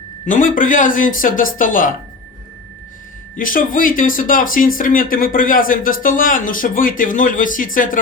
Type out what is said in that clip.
Но ми прив'язуємося до стола. І щоб вийти ось сюди, всі інструменти ми прив'язуємо до стола, ну, щоб вийти в 0 в осі центра.